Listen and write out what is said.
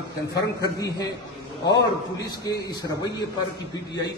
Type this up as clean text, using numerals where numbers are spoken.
Confirm कर दी हैं और पुलिस के इस रवैये पर कि पीटीआई।